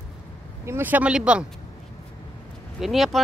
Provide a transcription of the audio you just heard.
Di mo siya malibang. Ganiya pa.